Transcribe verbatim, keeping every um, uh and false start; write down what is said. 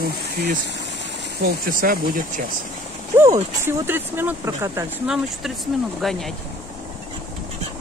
Через полчаса будет час. О, всего тридцать минут прокатались. Нам еще тридцать минут гонять.